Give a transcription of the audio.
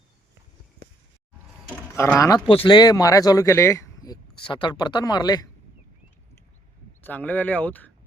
रानात पोचले, माराय चालू केले. एक 7-8 परतान मारले. चांगले वेळे आहोत.